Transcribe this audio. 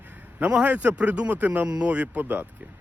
Намагаються придумати нам нові податки.